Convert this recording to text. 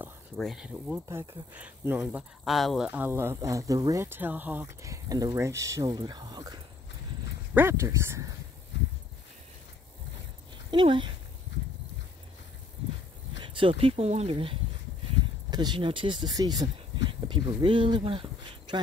The red-headed woodpecker. Northern, I love the red-tailed hawk and the red-shouldered hawk. Raptors. Anyway, so if people wondering, because you know, 'tis the season, if people really want to try.